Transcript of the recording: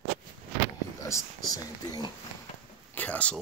You got the same thing. Castle.